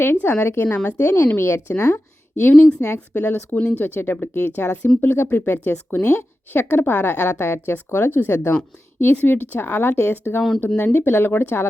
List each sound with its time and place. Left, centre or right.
0.0 s a woman's voice: left
3.1 s a woman's voice: centre